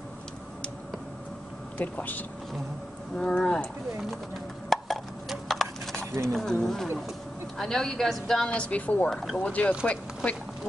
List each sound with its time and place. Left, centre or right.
1.8 s speech: left
3.2 s speech: centre
4.6 s a sound: centre
6.2 s speech: centre; by 9.1 s left
9.1 s speech: centre
9.4 s speech: left